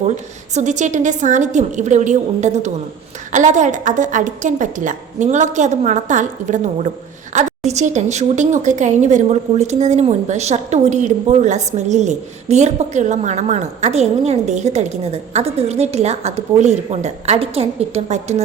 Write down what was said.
സുധിച്ചേട്ടന്റെ സാന്നിധ്യം ഇവിടെ എവിടെയോ ഉണ്ടെന്ന് തോന്നും. അല്ലാതെ അത് അടിക്കാൻ പറ്റില്ല. നിങ്ങളൊക്കെ അത് മണത്താൽ ഇവിടെ നോടും. അത് സുധിച്ചേട്ടൻ ഷൂട്ടിംഗ് ഒക്കെ കഴിഞ്ഞ് വരുമ്പോൾ കുളിക്കുന്നതിന് മുൻപ് ഷർട്ട് ഊരിയിടുമ്പോഴുള്ള സ്മെല്ലില്ലേ, വിയർപ്പൊക്കെയുള്ള മണമാണ്. അത് എങ്ങനെയാണ് ദേഹത്തടിക്കുന്നത്? അത് തീർന്നിട്ടില്ല, അതുപോലെ ഇരിപ്പുണ്ട്. അടിക്കാൻ പറ്റുന്ന.